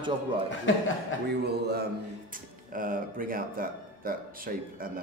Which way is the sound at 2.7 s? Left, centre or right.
Right.